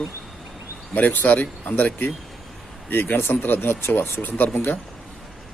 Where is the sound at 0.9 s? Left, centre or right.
Left.